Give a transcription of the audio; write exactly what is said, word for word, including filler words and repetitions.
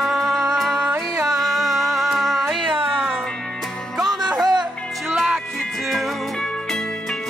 I, I, I'm gonna hurt you like you do.